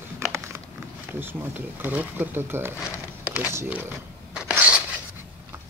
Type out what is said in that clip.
Ты смотри, коробка такая красивая.